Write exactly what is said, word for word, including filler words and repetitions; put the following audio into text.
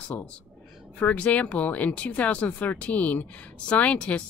For example, in two thousand thirteen, scientists